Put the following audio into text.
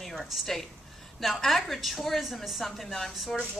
New York State. Now, agritourism is something that I'm sort of